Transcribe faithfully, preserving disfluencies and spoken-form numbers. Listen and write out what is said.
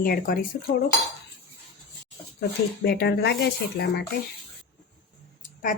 Add કરીશું થોડુંક, તો થીક બેટર લાગે છે એટલા માટે.